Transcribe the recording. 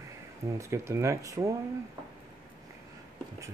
Let's get the next one, which